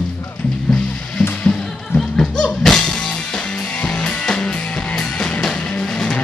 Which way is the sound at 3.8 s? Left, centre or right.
Centre.